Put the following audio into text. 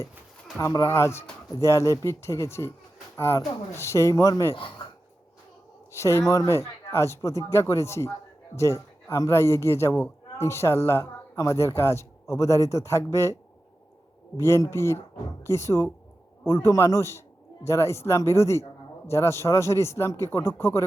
আমরা আজ দেয়ালে পিঠ ঠেকেছি। আর সেই মর্মে আজ প্রতিজ্ঞা করেছি যে আমরা এগিয়ে যাব ইনশাআল্লাহ। আমাদের কাজ অবধারিত থাকবে। বিএনপির কিছু উল্টো মানুষ, যারা ইসলাম বিরোধী, যারা সরাসরি ইসলামকে কটূক্ষ করে।